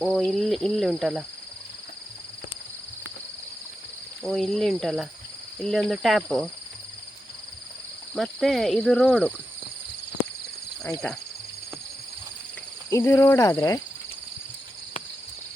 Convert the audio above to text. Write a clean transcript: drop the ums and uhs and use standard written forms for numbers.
ಓ ಇಲ್ಲಿ ಇಲ್ಲಿ ಉಂಟಲ್ಲ, ಓ ಇಲ್ಲಿ ಉಂಟಲ್ಲ, ಇಲ್ಲಿ ಒಂದು ಟ್ಯಾಪು, ಮತ್ತು ಇದು ರೋಡು ಆಯಿತಾ. ಇದು ರೋಡಾದರೆ.